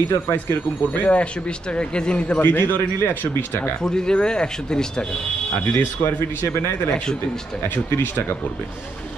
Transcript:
এটার প্রাইস কিরকম পড়বে? এটা 120 টাকা কেজি নিতে পারবে। কেজি দরে নিলে 120 টাকা। ফুটি দেবে 130 টাকা। আর যদি স্কোয়ার ফিট হিসেবে নেয় তাহলে 130 টাকা। 130 টাকা পড়বে।